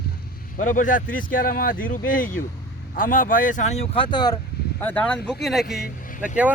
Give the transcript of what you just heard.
બરોબર છે. આ 30 ક્યારામાં જીરું બેસી ગયું. આમાં ભાઈએ સાણિયું ખાતર અને ધાણાની ભૂકી નાખી એટલે કહેવા.